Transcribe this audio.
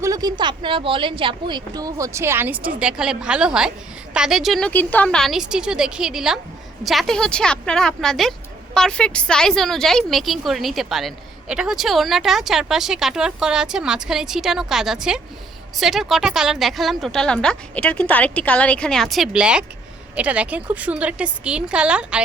এগুলো কিন্তু আপনারা বলেন যে আপু একটু হচ্ছে আনস্টিচ দেখালে ভালো হয়, তাদের জন্য কিন্তু আমরা আনস্টিচও দেখিয়ে দিলাম, যাতে হচ্ছে আপনারা আপনাদের পারফেক্ট সাইজ অনুযায়ী মেকিং করে নিতে পারেন। এটা হচ্ছে ওড়নাটা, চারপাশে কাটওয়ার্ক করা আছে, মাঝখানে ছিটানো কাজ আছে। সো এটার কটা কালার দেখালাম টোটাল আমরা। এটার কিন্তু আরেকটি কালার এখানে আছে ব্ল্যাক। এটা দেখেন খুব সুন্দর একটা স্কিন কালার। আর